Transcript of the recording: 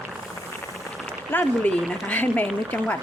ราชบุรีนะคะแม่นึกจังหวัด